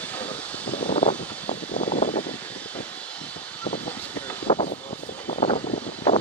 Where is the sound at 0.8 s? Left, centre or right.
Left.